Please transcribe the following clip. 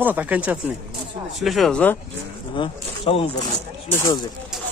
Болот, окончательный. Сүйлөшөбүз, а? Чалыңыздар, сүйлөшөбүз деп.